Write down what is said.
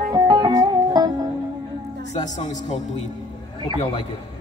So that song is called Bleed. Hope y'all like it.